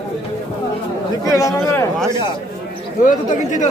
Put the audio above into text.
মাছ।